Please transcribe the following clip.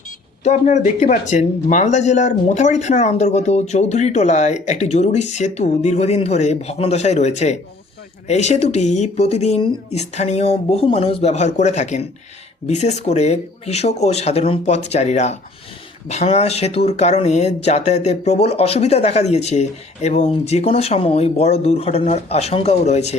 তো আপনারা দেখতে পাচ্ছেন মালদা জেলার মোথাবাড়ি থানার অন্তর্গত চৌধুরীটোলায় একটি জরুরি সেতু দীর্ঘদিন ধরে ভগ্নদশায় রয়েছে। এই সেতুটি প্রতিদিন স্থানীয় বহু মানুষ ব্যবহার করে থাকেন, বিশেষ করে কৃষক ও সাধারণ পথচারীরা। ভাঙা সেতুর কারণে যাতায়াতে প্রবল অসুবিধা দেখা দিয়েছে এবং যে কোনো সময় বড় দুর্ঘটনার আশঙ্কাও রয়েছে।